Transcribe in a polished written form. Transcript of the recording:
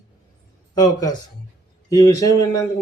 అవకాశం. ఈ విషయం విన్నందుకు.